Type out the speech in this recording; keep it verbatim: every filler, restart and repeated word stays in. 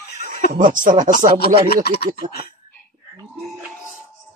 Basta rasa mo lang.